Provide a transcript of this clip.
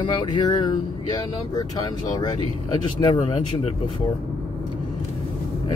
Out here, yeah, a number of times already. I just never mentioned it before.